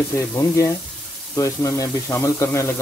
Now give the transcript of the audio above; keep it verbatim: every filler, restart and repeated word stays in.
से भुन गया है तो इसमें मैं अभी शामिल करने लगा।